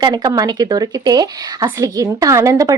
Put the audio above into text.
కనుక మనకి దొరికితే అసలు ఎంత ఆనందపడి.